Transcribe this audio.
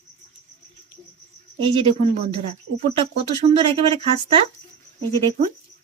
এই যে দেখুন বন্ধুরা, উপরটা কত সুন্দর একেবারে খাস্তা। এই যে দেখুন।